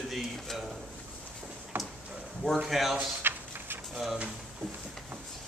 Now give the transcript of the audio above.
The workhouse.